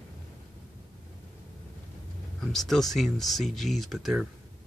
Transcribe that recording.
I'm still seeing CGs, but they're